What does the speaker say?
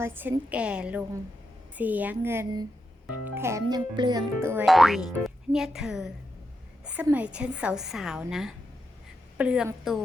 ฉันแก่ลง เสียเงิน แถมยังเปลืองตัวอีก เนี่ยเธอ สมัยฉันสาวๆนะ เปลืองตัว